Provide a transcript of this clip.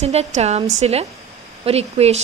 ടേംസിൽ ഒരു ഇക്വേഷൻ.